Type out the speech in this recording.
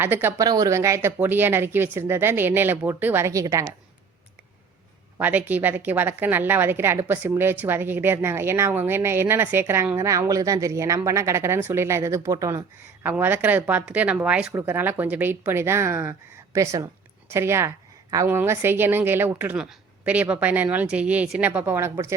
அதுக்கப்புறம் ஒரு வெங்காயத்தை பொடியாக நறுக்கி வச்சுருந்ததை அந்த எண்ணெயில் போட்டு வதக்கிக்கிட்டாங்க. வதக்கி வதக்கி வதக்க நல்லா வதக்கிட்டு அடுப்பை சிம்லேயே வச்சு வதக்கிக்கிட்டே இருந்தாங்க. ஏன்னா அவங்க என்னென்ன சேர்க்குறாங்கன்னு அவங்களுக்கு தான் தெரியும். நம்மனா கடற்கடன்னு சொல்லிடலாம் இது இது போட்டோன்னு. அவங்க வதக்கிறத பார்த்துட்டு நம்ம வாய்ஸ் கொடுக்குறனால கொஞ்சம் வெயிட் பண்ணி தான் பேசணும். சரியா? அவங்கவுங்க செய்யணுங்கையில் விட்டுடணும். பெரிய பாப்பா என்ன வேணாலும் செய்யி, சின்ன பாப்பா உனக்கு பிடிச்ச.